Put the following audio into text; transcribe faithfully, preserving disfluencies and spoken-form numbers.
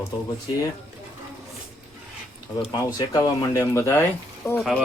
તો પછી હવે પાઉં શેકાવા માંડે એમ બધાય ખાવા.